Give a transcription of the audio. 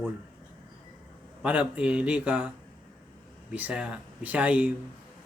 Panab-ilika, Bisayim.